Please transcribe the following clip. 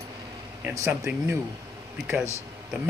and something new, because the